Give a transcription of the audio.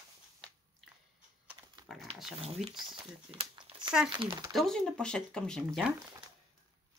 Voilà, j'avais envie de... Ça arrive dans une pochette comme j'aime bien.